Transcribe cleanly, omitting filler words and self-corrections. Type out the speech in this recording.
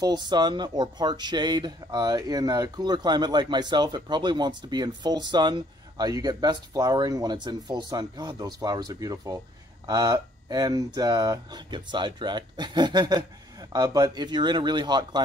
Full sun or part shade. In a cooler climate like myself, it probably wants to be in full sun. You get best flowering when it's in full sun. God, those flowers are beautiful. And I get sidetracked. But if you're in a really hot climate,